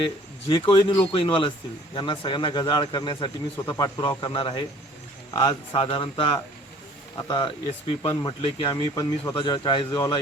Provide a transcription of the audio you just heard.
जे कोणी लोक इन्व्हॉल्व असतील यांना सगळ्यांना गजाआड करण्यासाठी मी स्वतः पाठपुरावा करणार आहे. आज साधारणतः आता SP पण म्हटले की आम्ही पण, मी स्वतः चाळीसगावला.